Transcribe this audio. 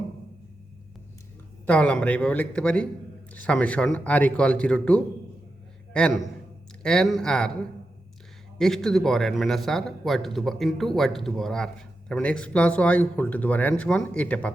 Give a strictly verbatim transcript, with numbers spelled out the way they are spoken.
তাহলে আমরা এইভাবে লিখতে পারি summation r equal zero to n n r x to the power n minus r y to the into y to the power r তার মানে x plus y whole to the power n সমান এটা পাচ্ছি।